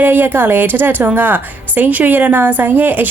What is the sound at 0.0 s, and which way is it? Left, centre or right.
A woman's voice, right.